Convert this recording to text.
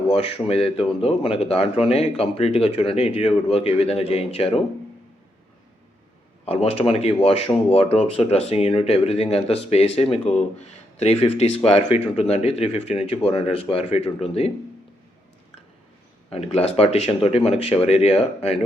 Washroom ఏదైతే ఉందో మనకు దాంట్లోనే కంప్లీట్గా చూడండి, interior wood work ఏ విధంగా చేయించారు. ఆల్మోస్ట్ మనకి washroom, wardrobes, dressing unit, everything అంతా స్పేసే మీకు 350 స్క్వేర్ ఫీట్ ఉంటుందండి. 350 నుంచి 400 స్క్వేర్ ఫీట్ ఉంటుంది. And glass partition తోటి మనకి shower area and.